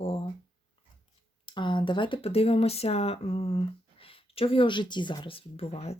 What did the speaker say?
Давайте подивимося, що в його житті зараз відбувається.